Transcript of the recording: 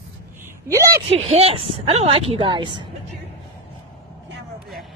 You like to hiss. I don't like you guys. Put your camera over there.